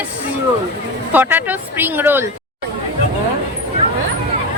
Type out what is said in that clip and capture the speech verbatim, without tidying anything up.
Potato spring roll.